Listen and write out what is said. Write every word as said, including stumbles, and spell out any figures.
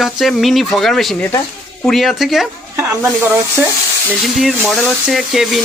হচ্ছে mini fogger machine, এটা Korea থেকে হ্যাঁ, আমদানি করা হচ্ছে। মেশিনটির মডেল হচ্ছে কেবি।